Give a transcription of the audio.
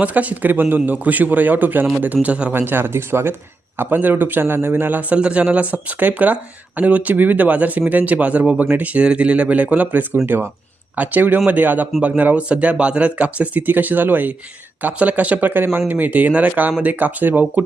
नमस्कार शेतकरी बंधूंनो, कृषीपुरा यूट्यूब चॅनलमध्ये तुमच्या सर्वांचे हार्दिक स्वागत. आपण जर यूट्यूब चॅनलला नवीन आला असाल तर चॅनलला सबस्क्राईब करा आणि रोजचे विविध बाजार समित्यांचे बाजारभाव बघण्यासाठी शेजारी दिलेल्या बेल आयकॉनला प्रेस करून ठेवा. आजच्या व्हिडिओमध्ये आज आपण बघणार आहोत सध्या बाजारात कापसाची स्थिती कशी चालू आहे, कापसाला कशा प्रकारे मागणी मिळते, येणाऱ्या काळामध्ये कापसाचे भाव कुठे.